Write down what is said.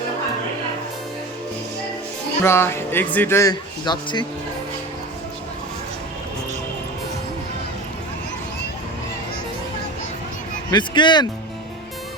আমরা এক্সিটে যাচ্ছি। মিসকিন।